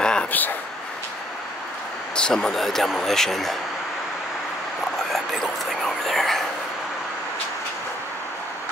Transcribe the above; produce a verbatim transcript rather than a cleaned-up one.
Maps. Some of the demolition. Oh, that big old thing over there.